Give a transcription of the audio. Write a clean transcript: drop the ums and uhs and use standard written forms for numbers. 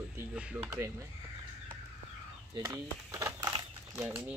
30 gram. Jadi yang ini.